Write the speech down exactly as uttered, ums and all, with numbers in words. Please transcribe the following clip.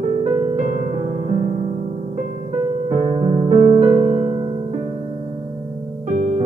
(no speech)